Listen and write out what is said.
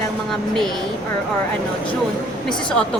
Mga May or ano, June, Mrs. Otto.